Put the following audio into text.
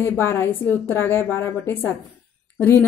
है 12, इसलिए उत्तर आ गया 12/7। ऋण।